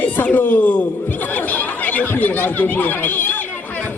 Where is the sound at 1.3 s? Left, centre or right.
Left.